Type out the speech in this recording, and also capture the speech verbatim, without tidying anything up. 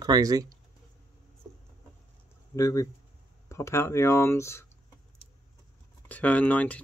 Crazy. Do we pop out the arms, turn ninety